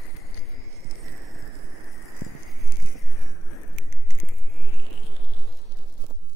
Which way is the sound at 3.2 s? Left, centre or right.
Left.